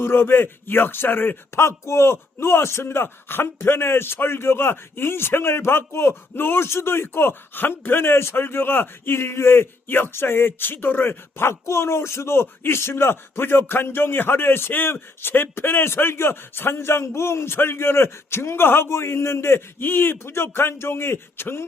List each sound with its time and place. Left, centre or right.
0.0 s a man's voice: left